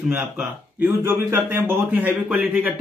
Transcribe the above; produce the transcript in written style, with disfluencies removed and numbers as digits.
में आपका यूज जो भी करते हैं बहुत ही हैवी क्वालिटी का।